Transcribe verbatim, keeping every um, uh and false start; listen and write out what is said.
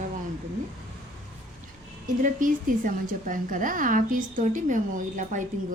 బాగుంటుంది. ఇందులో పీస్ తీసామని చెప్పాం కదా, ఆ పీస్ తోటి మేము ఇట్లా పైపింగ్.